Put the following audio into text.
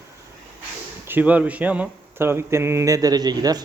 Kibar bir şey ama trafikte ne derece gider?